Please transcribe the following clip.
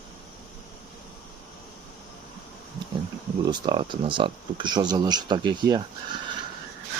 Буду ставити назад. Поки що залишу так, як є.